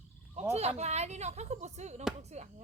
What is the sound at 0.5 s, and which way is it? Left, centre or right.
Speech, right.